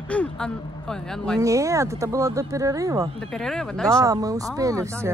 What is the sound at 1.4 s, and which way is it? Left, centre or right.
Speech, centre.